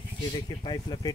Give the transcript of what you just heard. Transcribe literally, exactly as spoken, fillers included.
ये देखिए पाइप लपेट।